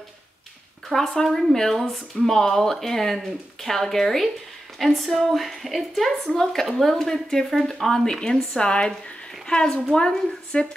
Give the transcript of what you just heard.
CrossIron Mills Mall in Calgary. And so it does look a little bit different on the inside. Has one zip.